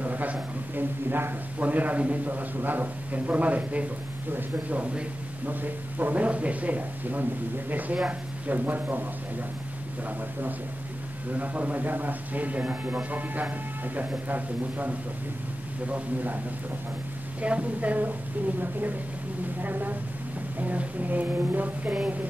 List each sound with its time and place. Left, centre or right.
0.0 s a man's voice: right
11.3 s a man's voice: right
17.4 s a man's voice: right